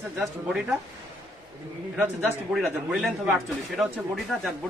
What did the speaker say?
Just বডিটা, এটা হচ্ছে জাস্ট বডিটা, যার বডি লেন্থ হবে 48। এটা হচ্ছে বডিটা, যার।